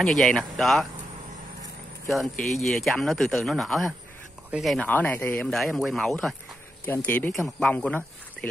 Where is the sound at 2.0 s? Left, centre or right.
Centre.